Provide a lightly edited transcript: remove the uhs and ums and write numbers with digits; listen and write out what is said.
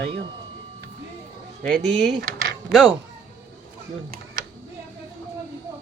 Ayun. Ready? Go! Yun.